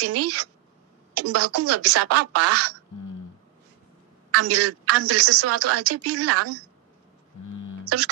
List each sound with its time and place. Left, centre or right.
0.0 s a woman's voice: right
4.3 s a woman's voice: right
7.8 s a sound: right